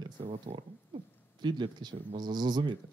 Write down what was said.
Цього твору. Ну, підлітки, що можна зрозуміти.